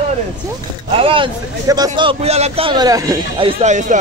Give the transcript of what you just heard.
Avance. ¿Qué pasó? Cuida la cámara. Ahí está, ahí está.